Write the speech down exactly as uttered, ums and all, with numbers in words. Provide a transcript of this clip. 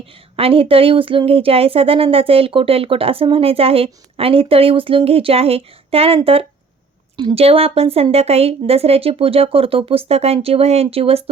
आणि ही तळी उचलून घ्यायची आहे. सदानंदाचं एलकोट एलकोट असं म्हणायचं आहे आणि ही तळी उचलून घ्यायची आहे. त्यानंतर जेव्हा आपण संध्याकाळी दसऱ्याची पूजा करतो, पुस्तकांची, वह्यांची, वस्तू.